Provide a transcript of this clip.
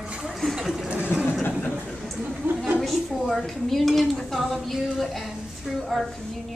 And I wish for communion with all of you, and through our communion,